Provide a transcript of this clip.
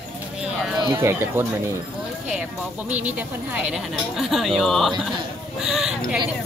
ມີແຂກຈັກຄົນມື້ນີ້? ໂອ້ຍ ແຂກບໍ່ມີ ມີແຕ່ຄົນໄທເດ້ຫັ້ນນະ. ແຂກ